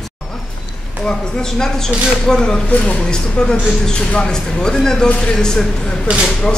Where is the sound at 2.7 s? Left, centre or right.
Left.